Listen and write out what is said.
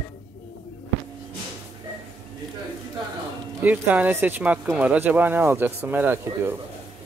Bir tane seçme hakkım var. Acaba ne alacaksın merak ediyorum.